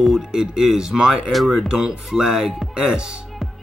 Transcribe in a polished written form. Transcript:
It is. My error don't flag S.